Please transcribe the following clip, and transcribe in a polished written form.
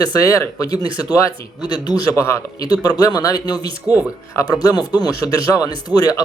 ТСР, подібних ситуацій буде дуже багато. І тут проблема навіть не у військових, а проблема в тому, що держава не створює.